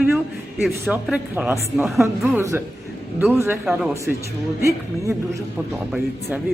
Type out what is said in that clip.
І все прекрасно. Дуже, дуже хороший чоловік, мені дуже подобається. Він.